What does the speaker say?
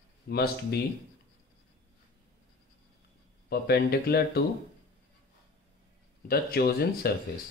must be perpendicular to the chosen surface.